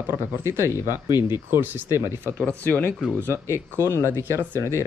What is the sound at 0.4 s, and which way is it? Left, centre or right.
Speech, right.